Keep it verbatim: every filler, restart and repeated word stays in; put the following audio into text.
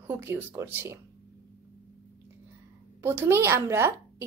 Hook use করছি। প্রথমেই আমরা।